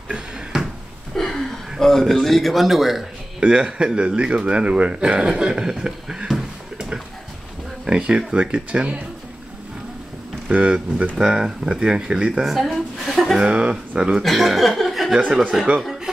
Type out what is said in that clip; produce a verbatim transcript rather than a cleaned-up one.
Oh, the League of Underwear. Yeah, the League of the Underwear. Yeah. And here to the kitchen. Eh, Donde está la tía Angelita. Salud. Oh, salud, tía. Ya se lo secó.